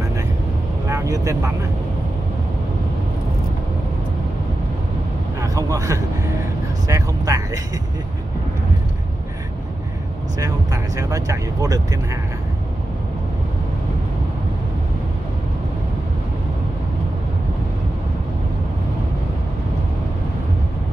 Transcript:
Này, lao như tên bắn này. À không có xe không tải. Xe không tải, xe đó chạy vô địch thiên hạ.